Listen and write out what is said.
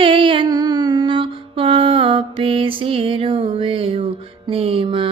ಒಪ್ಪಿಸಿರುವೆವು. ನಿಮ್ಮ.